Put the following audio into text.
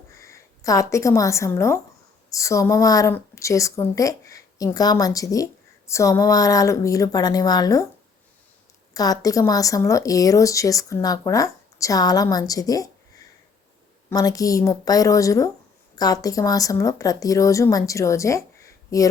కార్తీక మాసంలో సోమవారం చేసుకుంటే ఇంకా మంచిది. సోమవారాలు వీలు పడని వాళ్ళు కార్తీక మాసంలో ఏ రోజు చేసుకున్నా కూడా చాలా మంచిది. మనకి ఈ 30 రోజులు కార్తీక మాసంలో ప్రతిరోజు మంచి రోజే. ఏ